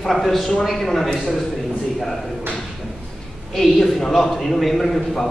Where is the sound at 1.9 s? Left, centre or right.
Centre.